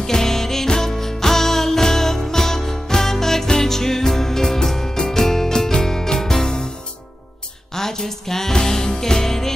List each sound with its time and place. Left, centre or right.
0.0 s music: centre
7.7 s music: centre